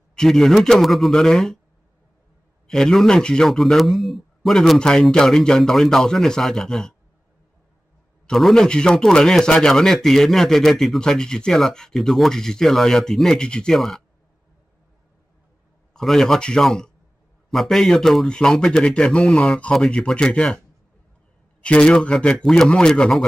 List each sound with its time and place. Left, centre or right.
0.1 s a man's voice: centre
2.7 s a man's voice: centre
8.3 s a man's voice: centre
15.9 s a man's voice: centre